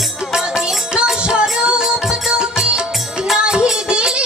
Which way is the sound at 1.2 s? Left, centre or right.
Right.